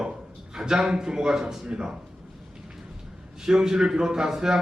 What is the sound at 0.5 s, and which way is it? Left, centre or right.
A man's voice, centre.